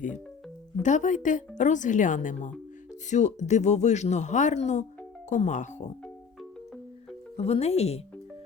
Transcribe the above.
Давайте розглянемо цю дивовижно гарну комаху. В неї